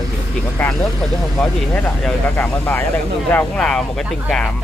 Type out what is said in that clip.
Chỉ có ca nước thôi chứ không có gì hết ạ. Rồi con cảm ơn bà nhé. Đây dù sao cũng là một cái tình cảm.